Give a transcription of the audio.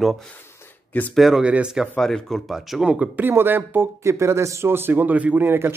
Che spero che riesca a fare il colpaccio. Comunque, primo tempo che per adesso, secondo le figurine.